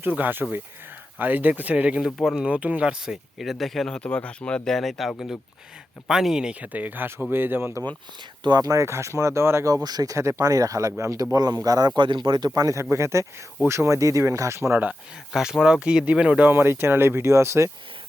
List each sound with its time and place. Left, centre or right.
0.0 s speech: right
2.0 s speech: centre; by 7.8 s right
8.4 s speech: right
9.6 s speech: right
11.6 s speech: right
11.9 s speech: right
12.5 s speech: right
12.8 s speech: right
15.3 s speech: centre
16.5 s speech: right